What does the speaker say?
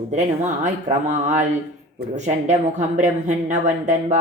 ശൂദ്രനുമായി ക്രമാൽ. പുരുഷന്റെ മുഖം ബ്രഹ്മൻ അവൻ തൻ.